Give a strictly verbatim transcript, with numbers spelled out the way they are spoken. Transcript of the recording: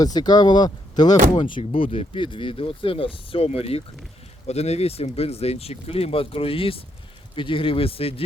Зацікавила, телефончик буде під відео. Це у нас сьомий рік, один і вісім бензинчик, клімат, круїз, підігріви сидінь.